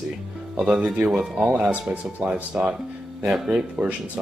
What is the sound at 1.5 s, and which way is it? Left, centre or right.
Speech, right.